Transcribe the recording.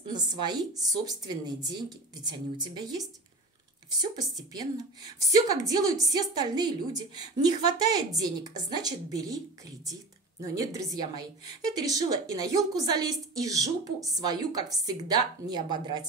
На свои собственные деньги, ведь они у тебя есть. Все постепенно, все как делают все остальные люди. Не хватает денег, значит, бери кредит. Но нет, друзья мои, это решила и на елку залезть, и жопу свою, как всегда, не ободрать.